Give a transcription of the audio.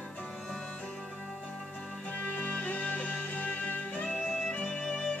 (no speech)